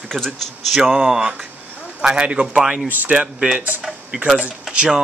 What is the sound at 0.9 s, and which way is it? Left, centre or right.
Speech, centre.